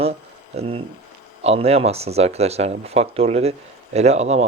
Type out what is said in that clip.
anlayamazsınız arkadaşlar. Yani bu faktörleri ele alamazsınız.